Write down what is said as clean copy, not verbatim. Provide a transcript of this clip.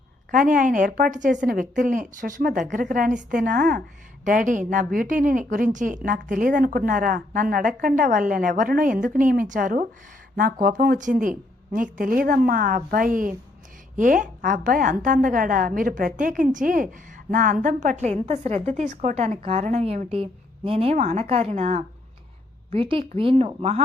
కానీ ఆయన ఏర్పాటు చేసిన వ్యక్తుల్ని సుష్మ దగ్గరకు రానిస్తేనా? డాడీ, నా బ్యూటీని గురించి నాకు తెలియదనుకున్నారా? నన్ను అడగకుండా వాళ్ళని ఎవరినో ఎందుకు నియమించారు? నా కోపం వచ్చింది. నీకు తెలియదమ్మా, ఆ అబ్బాయి. ఏ, ఆ అబ్బాయి అంత అందగాడా? మీరు ప్రత్యేకించి నా అందం పట్ల ఇంత శ్రద్ధ తీసుకోవటానికి కారణం ఏమిటి? నేనేం ఆనకారినా? బ్యూటీ క్వీన్ను, మహా.